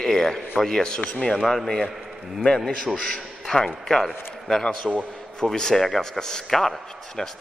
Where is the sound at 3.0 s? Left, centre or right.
Centre.